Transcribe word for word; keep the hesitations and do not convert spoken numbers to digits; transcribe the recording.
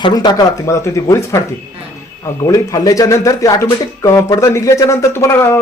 फाडून टाका लागते मला, ती गोळीच फाडते. आणि गोळी फाडल्याच्या नंतर ते ऑटोमॅटिक पडदा निघल्याच्या नंतर तुम्हाला.